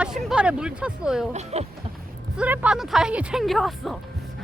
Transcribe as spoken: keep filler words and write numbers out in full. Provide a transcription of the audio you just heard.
신발에 물 찼어요. 쓰레빠는 다행히 챙겨왔어.